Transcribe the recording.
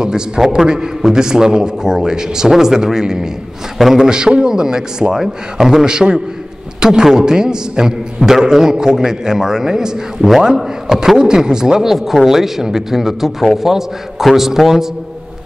Of this property with this level of correlation. So what does that really mean? What I'm going to show you on the next slide, I'm going to show you two proteins and their own cognate mRNAs. One, a protein whose level of correlation between the two profiles corresponds